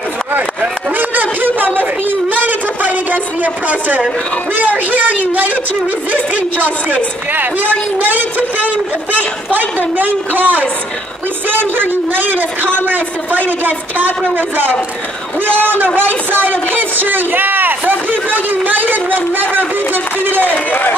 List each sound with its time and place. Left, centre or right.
0.9 s a sound: right
4.6 s a woman's voice: right
20.5 s a man's voice: left